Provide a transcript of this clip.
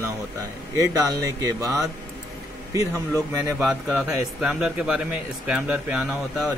होता है। ये डालने के बाद फिर हम लोग, मैंने बात करा था स्क्रैम्बलर के बारे में, स्क्रैम्बलर पे आना होता है और